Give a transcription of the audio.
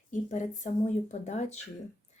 І перед самою подачею.